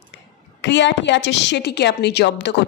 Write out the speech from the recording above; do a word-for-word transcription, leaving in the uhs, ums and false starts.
ক্রিয়াটি আছে সেটিকে আপনি জব্দ করতে।